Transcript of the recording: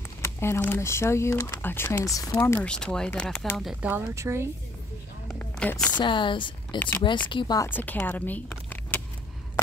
And I want to show you a Transformers toy that I found at Dollar Tree. It says it's Rescue Bots Academy.